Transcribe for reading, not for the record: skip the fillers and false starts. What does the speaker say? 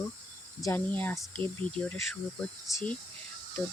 জানিয়ে আজকে ভিডিওটা শুরু করছি। তো।